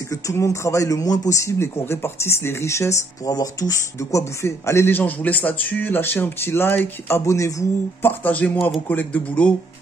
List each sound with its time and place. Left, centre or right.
0.1 s speech: left
1.4 s speech: left
3.3 s speech: left
4.2 s speech: left
7.1 s speech: left
8.0 s speech: left